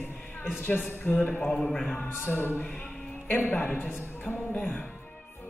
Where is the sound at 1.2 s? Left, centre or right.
Left.